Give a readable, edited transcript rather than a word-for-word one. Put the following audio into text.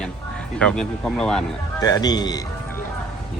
ครับ แม่นคือความละวานน่ะ แต่อันนี้